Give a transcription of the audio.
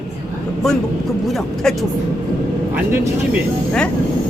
그 뭐냐 대충. 안전지킴이. 예?